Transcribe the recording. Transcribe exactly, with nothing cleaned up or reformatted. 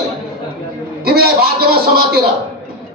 तिमीलाई भाग्यमा समातेर।